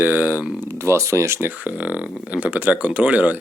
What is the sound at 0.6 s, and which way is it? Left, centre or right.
Speech, right.